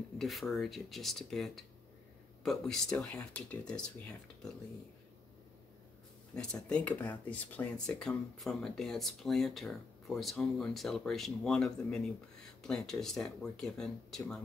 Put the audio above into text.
Deferred it just a bit, but we still have to do this. We have to believe. And as I think about these plants that come from my dad's planter for his homegoing celebration, one of the many planters that were given to my